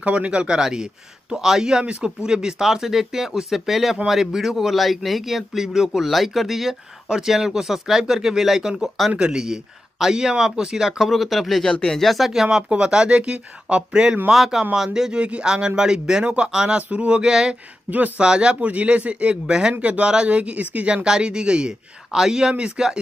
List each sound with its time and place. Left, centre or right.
0.0 s speech: right
0.6 s speech: centre
9.1 s speech: right
9.4 s speech: centre
11.0 s speech: centre
11.7 s speech: left
12.0 s speech: centre
12.4 s speech: centre
14.3 s speech: centre
15.1 s speech: right
17.9 s speech: right
18.2 s speech: right
18.7 s speech: right
19.8 s speech: right; by 22.9 s centre